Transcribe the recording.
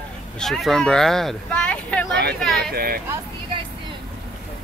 It's your friend Brad. Bye. I love you guys. I'll see you guys soon.